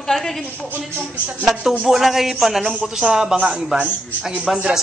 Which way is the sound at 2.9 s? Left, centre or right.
Centre.